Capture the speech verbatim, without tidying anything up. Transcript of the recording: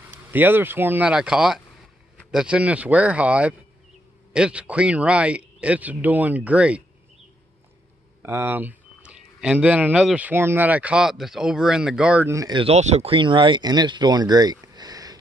The other swarm that I caught that's in this warehive, it's Queenright. It's doing great. Um, and then another swarm that I caught that's over in the garden is also Queenright, and it's doing great.